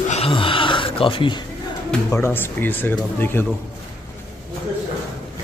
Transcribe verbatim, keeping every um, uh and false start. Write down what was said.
हाँ, काफ़ी बड़ा स्पेस है अगर आप देखें तो।